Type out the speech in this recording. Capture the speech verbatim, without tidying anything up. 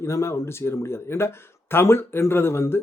இனமாக ஒன்று சேர முடியாது. ஏண்டா தமிழ் என்றது வந்து.